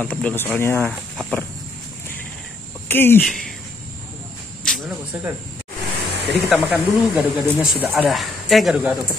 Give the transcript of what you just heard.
Mantap dulu soalnya lapar. Oke. Gimana bos kan? Jadi kita makan dulu, gado-gadonya sudah ada. Gado-gado.